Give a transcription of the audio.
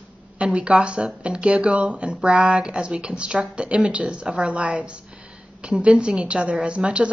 And we gossip and giggle and brag as we construct the images of our lives, convincing each other as much as